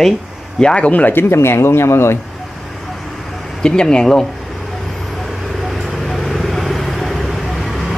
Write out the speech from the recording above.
Giá cũng là 900.000 luôn nha mọi người, 900.000 luôn.